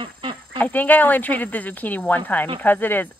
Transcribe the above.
I think I only treated the zucchini one time because it is